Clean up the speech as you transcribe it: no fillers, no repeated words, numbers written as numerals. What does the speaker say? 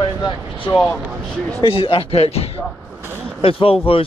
This is epic. It's Volvo's.